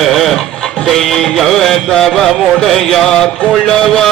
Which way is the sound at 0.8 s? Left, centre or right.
Centre.